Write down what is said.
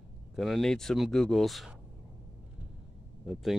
Gonna need some Googles. That thing.